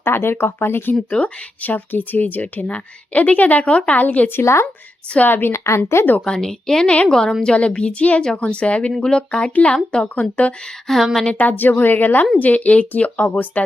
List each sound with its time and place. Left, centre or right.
0.0 s speech: left
1.1 s a woman's voice: left
6.2 s a woman's voice: centre
10.2 s speech: left
10.8 s speech: centre
11.3 s speech: left